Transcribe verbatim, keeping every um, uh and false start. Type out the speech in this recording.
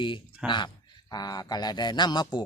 ครับ นะครับอ่าก็เลยได้นำมาปลูก